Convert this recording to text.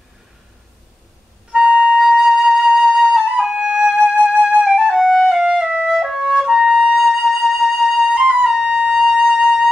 (no speech)